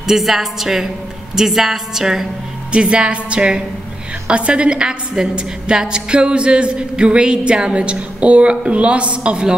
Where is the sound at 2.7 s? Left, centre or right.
Right.